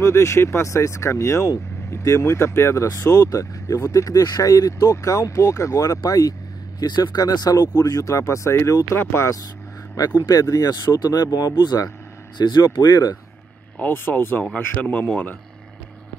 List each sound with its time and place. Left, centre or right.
0.0 s speech: left
8.9 s speech: left
9.9 s speech: left
11.7 s speech: left
12.6 s speech: left
13.7 s speech: left